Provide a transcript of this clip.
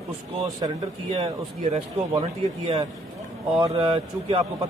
उसको सरेंडर किया है, उसकी अरेस्ट को वॉलंटियर किया है। और चूंकि आपको पता।